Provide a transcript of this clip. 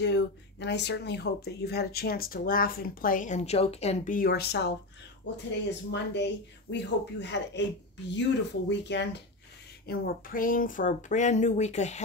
Do, and I certainly hope that you've had a chance to laugh and play and joke and be yourself. Well, today is Monday. We hope you had a beautiful weekend, and we're praying for a brand new week ahead.